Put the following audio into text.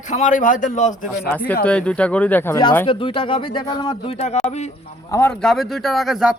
খামারি ভাইদের লস দেবে না। আজকে তো এই দুইটা গরুই দেখাবেন ভাই। আজকে দুইটা গাভি দেখালাম, আর দুইটা গাভি আমার গাভি দুইটার আগে জাত।